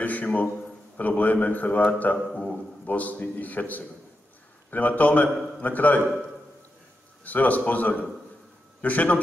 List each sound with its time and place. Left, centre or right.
0.0 s a sound: left
0.9 s a man's voice: left
7.2 s a man's voice: left